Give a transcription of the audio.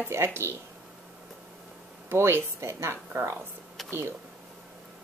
That's yucky. Boys spit, not girls. Ew.